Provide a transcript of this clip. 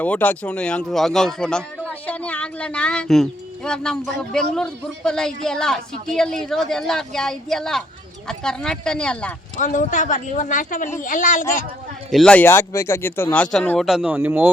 Vote ಹಾಕ್ಸ್ಕೊಂಡು ಹೆಂಗೆ ಹಂಗ ಹಾಕ್ಸ್ಕೊಂಡ? 2 ವರ್ಷನೇ ಆಗ್ಲಣ್ಣ. ಇವಾಗ ನಮ್ಮ ಬೆಂಗಳೂರು ಗ್ರೂಪ್ ಎಲ್ಲ ಇದೆಯಲ್ಲ, ಸಿಟಿಯಲ್ಲಿ ಇರೋದೆಲ್ಲ ಇದೆಯಲ್ಲ, ಅದು ಕರ್ನಾಟಕನೇ ಅಲ್ಲ. ಒಂದ್ ಊಟ ಬರ್ಲಿ, ಒಂದ್ ನಾಷ್ಟ ಬರ್ಲಿ, ಎಲ್ಲ ಅಲ್ಗೆ. ಇಲ್ಲ, ಯಾಕೆ ಬೇಕಾಗಿತ್ತು ನಾಷ್ಟನು ಊಟನು ನಿಮ್ಮ?